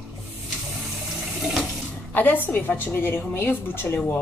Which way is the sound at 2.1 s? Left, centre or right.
Left.